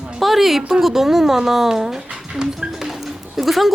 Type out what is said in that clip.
파리에 이쁜 거 너무 많아. 이거 산.